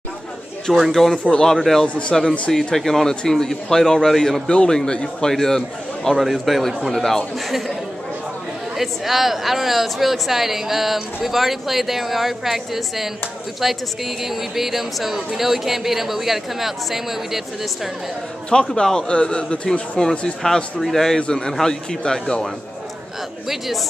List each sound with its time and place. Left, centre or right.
0.9 s a woman's voice: centre
1.2 s a man's voice: centre
1.6 s a man's voice: centre
4.5 s a man's voice: left
5.0 s a man's voice: centre
6.1 s a woman's voice: centre
8.7 s a woman's voice: centre
18.8 s a man's voice: centre
21.2 s a man's voice: left